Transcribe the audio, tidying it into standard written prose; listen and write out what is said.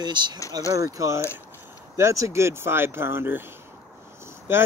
Fish I've ever caught. That's a good 5-pounder.